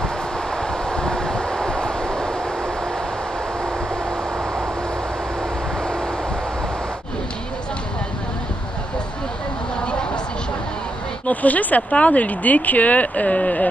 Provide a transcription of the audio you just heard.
Mon projet, ça part de l'idée que